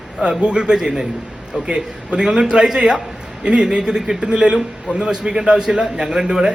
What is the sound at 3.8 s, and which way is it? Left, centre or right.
Speech, right.